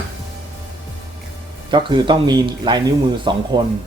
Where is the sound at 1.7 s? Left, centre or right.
Centre.